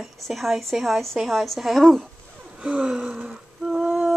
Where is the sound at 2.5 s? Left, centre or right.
Centre.